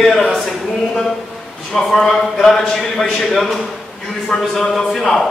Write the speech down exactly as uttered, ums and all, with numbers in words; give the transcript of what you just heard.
Na segunda, e de uma forma gradativa ele vai chegando e uniformizando até o final.